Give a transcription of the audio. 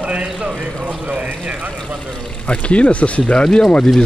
Aqui nessa cidade é uma divisão.